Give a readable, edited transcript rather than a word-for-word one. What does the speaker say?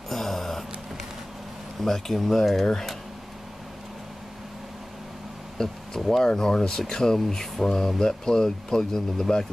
Back in there, the wiring harness that comes from that plug plugs into the back of